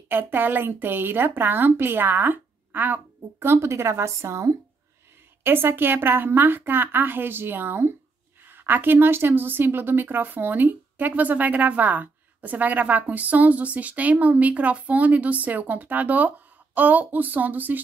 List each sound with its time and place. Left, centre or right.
0.1 s speech: right
3.4 s a woman's voice: right
5.4 s speech: right